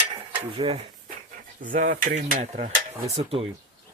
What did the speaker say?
вже за 3 метри висотою.